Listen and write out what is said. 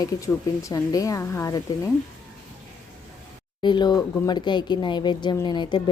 చూపించండి ఆ హారతిని. గుమ్మడికాయకి నైవేద్యం నేనైతే.